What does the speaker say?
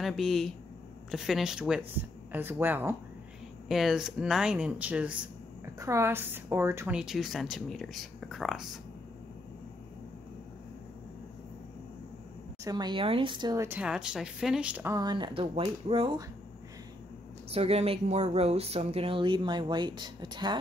Going to be the finished width as well is 9 inches across or 22 centimeters across. So my yarn is still attached. I finished on the white row. So we're going to make more rows, so I'm going to leave my white attached.